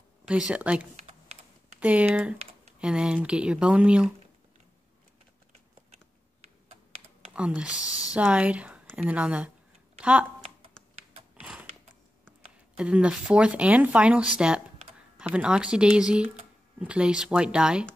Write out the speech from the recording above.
Place it like there, and then get your bone meal on the side, and then on the top. And then the fourth and final step, have an Oxydaisy and place white dye.